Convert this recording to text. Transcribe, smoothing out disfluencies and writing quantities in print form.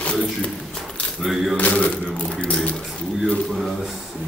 Reći, legionele pneumofile ima svugdje oko nas.